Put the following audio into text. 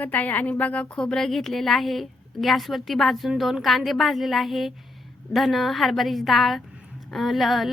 आहे. आणि बघा, खोबरं घेतलेलं आहे गॅसवरती भाजून, दोन कांदे भाजलेले आहे, धन, हरभऱ्याची डाळ.